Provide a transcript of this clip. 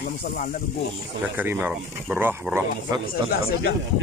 اللهم صل على النبي. الجوز. يا كريم يا رب. بالراحة بالراحة. هات هات هات.